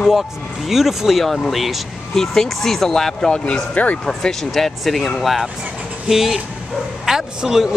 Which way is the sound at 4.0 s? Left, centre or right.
Centre.